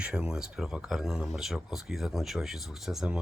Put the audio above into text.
Dzisiaj moja sprawa karna na Marszałkowskiej zakończyła się sukcesem.